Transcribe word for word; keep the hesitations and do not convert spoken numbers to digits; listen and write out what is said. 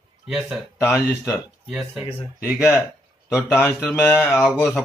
Yes sir. Transistor. Yes sir. ठीक है sir. ठीक है, तो ट्रांजिस्टर में आपको सब।